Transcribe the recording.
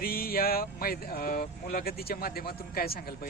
तरी या मुलाखतीच्या माध्यमातून काय सांगाल?